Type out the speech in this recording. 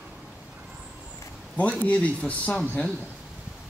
Vad är vi för samhälle?